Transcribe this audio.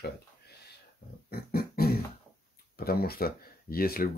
Потому что если